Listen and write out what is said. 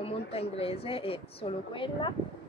Monta inglese e solo quella.